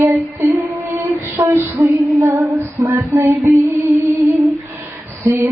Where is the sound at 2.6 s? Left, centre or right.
Right.